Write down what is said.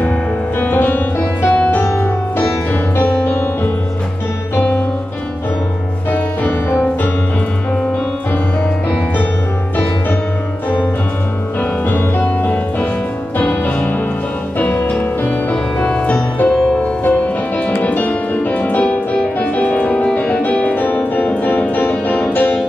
(no speech)